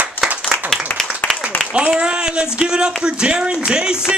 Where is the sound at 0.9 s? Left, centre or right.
Left.